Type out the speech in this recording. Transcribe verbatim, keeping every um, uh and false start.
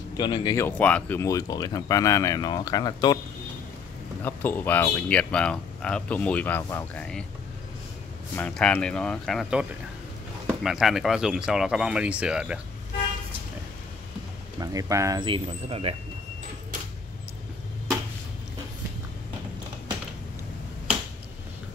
Cho nên cái hiệu quả khử mùi của cái thằng Pana này nó khá là tốt, hấp thụ vào cái nhiệt vào, à, hấp thụ mùi vào vào cái màng than này nó khá là tốt đấy. Màng than này các bác dùng sau đó các bác mới đi sửa được. Màng HEPA zin còn rất là đẹp.